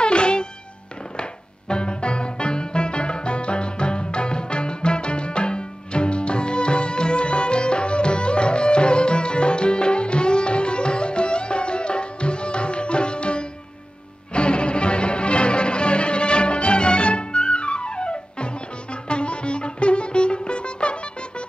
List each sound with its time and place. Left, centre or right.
0.0 s music: left